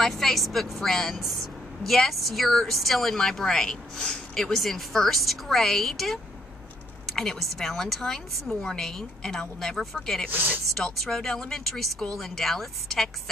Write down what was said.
My Facebook friends, yes, you're still in my brain. It was in first grade, and it was Valentine's morning, and I will never forget it. Was at Stultz Road Elementary School in Dallas, Texas.